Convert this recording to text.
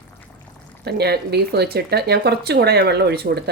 അപ്പം ഞാൻ ബീഫ് വെച്ചിട്ട് ഞാൻ കുറച്ചും കൂടെ വെള്ളം ഒഴിച്ചു കൊടുത്തു.